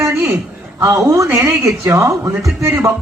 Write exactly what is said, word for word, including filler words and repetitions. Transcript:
시간이 어, 오후 내내겠죠. 오늘 특별히 먹.